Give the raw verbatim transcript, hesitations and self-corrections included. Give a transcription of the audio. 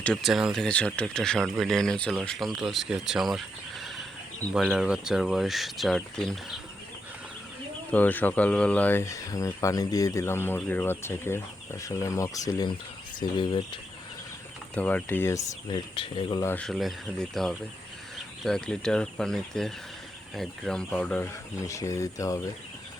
YouTube channel থেকে ছোট্ট একটা শর্ট ভিডিও নিয়ে চলে আসলাম। তো আজকে হচ্ছে আমার ব্রয়লার বাচ্চার বয়স চার দিন। তো সকালবেলায় আমি পানি দিয়ে দিলাম মুরগির বাচ্চাকে। আসলে মক্সিলিন, সিবিভেট অথবা টিএস ভেট এগুলো আসলে দিতে হবে। তো এক লিটার পানিতে এক গ্রাম পাউডার মিশিয়ে দিতে হবে।